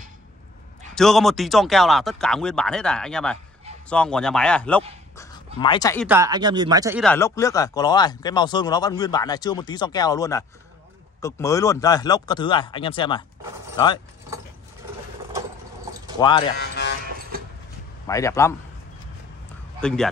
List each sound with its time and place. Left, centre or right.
0.9 s speech: centre
5.1 s a sound: centre
6.0 s speech: centre
7.0 s speech: centre
16.2 s speech: centre
16.5 s speech: left
17.3 s vehicle: right
18.0 s speech: centre
19.8 s speech: centre